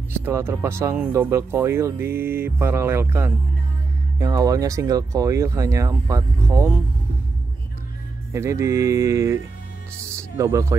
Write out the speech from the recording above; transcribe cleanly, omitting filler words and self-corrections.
Setelah terpasang double coil diparalelkan, yang awalnya single coil hanya 4 ohm, ini di double coil.